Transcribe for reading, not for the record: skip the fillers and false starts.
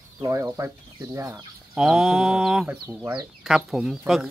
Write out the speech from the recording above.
ปล่อยออกไปเป็นหญ้า อ๋อ ไปผูกไว้ ครับผมก็